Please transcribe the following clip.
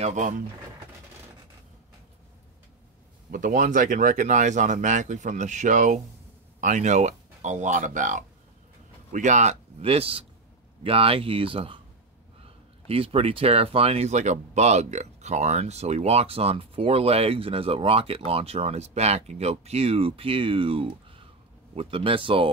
Of them. But the ones I can recognize automatically from the show, I know a lot about. We got this guy. He's pretty terrifying. He's like a bug, Karn. So he walks on four legs and has a rocket launcher on his back and go pew, pew with the missile.